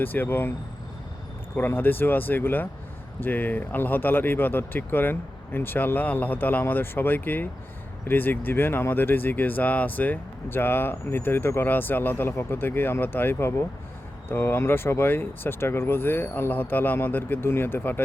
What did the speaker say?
এবং কোরআন হাদিসেও আছে এগুলা, যে আল্লাহ তাআলার ইবাদত ঠিক করেন, ইনশাআল্লাহ আল্লাহ তাআলা আমাদের সবাইকেই রিজিক দিবেন। আমাদের রিজিকে যা আছে, যা নির্ধারিত করা আছে আল্লাহ তাআলার পক্ষ থেকে, আমরা তাই পাবো। তো আমরা সবাই চেষ্টা করব যে আল্লাহ তাআলা আমাদেরকে দুনিয়াতে পাঠায়।